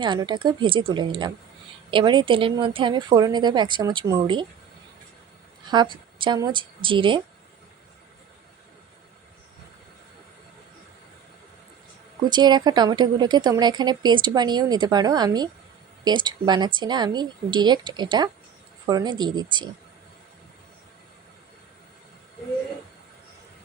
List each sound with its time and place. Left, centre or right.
0.0 s speech: centre
5.6 s a woman's voice: centre
12.2 s speech: centre